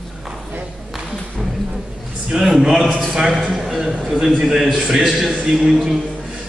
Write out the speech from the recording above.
Senhora, o Norte, de facto, trazemos ideias frescas e muito.